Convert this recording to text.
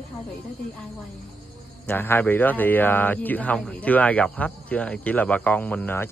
Hai vị đó đi ai quay? Dạ, hai vị đó thì chưa ai gặp hết, chưa, chỉ là bà con mình ở.